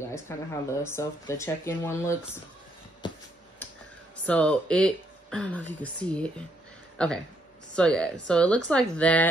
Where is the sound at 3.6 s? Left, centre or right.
Centre.